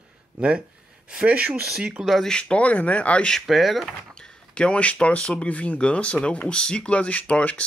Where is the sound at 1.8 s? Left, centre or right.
Right.